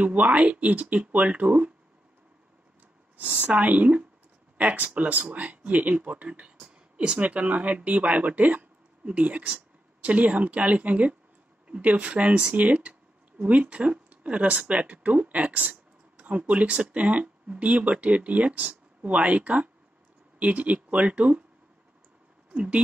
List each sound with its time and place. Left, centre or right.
0.0 s speech: right
3.2 s speech: right
6.2 s speech: right
22.5 s speech: right